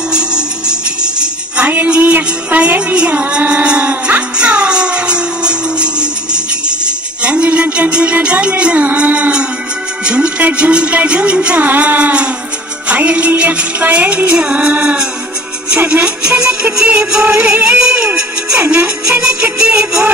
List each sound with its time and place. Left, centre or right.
0.1 s music: centre
1.7 s music: right
19.6 s music: centre